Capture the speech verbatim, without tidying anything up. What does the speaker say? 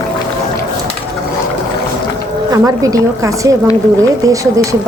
আমার ভিডিও কাছে এবং দূরে, দেশ ও দেশের।